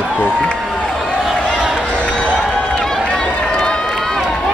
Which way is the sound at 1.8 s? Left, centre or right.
Left.